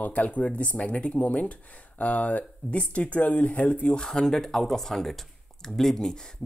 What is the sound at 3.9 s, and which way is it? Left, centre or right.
Speech, centre.